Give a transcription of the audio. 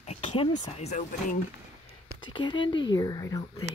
A Kim size opening to get into here, I don't think.